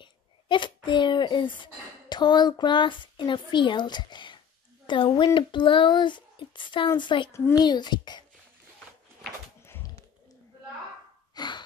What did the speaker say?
If there is tall grass in a field, the wind blows, it sounds like music.